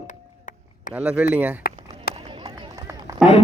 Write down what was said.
நல்ல ஃபீல்டிங்க.